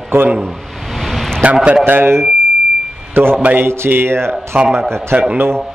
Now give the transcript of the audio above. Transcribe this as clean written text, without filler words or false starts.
គុណ។ តាមពិតទៅ ទោះបីជាធម្មកថានោះ